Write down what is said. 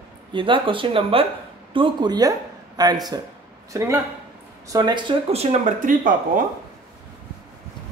இதுதான் question number 2க்குரிய answer. சரிங்களா? So next question number 3 பார்ப்போம்.